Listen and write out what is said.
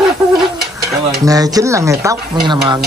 Nghề chính là nghề tóc nhưng mà.